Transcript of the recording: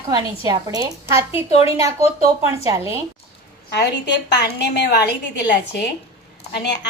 નાખવાની છે આપણે. હાથથી તોડી નાખો તો પણ ચાલે. આવી રીતે પાનને મેં વાળી દીધેલા છે અને.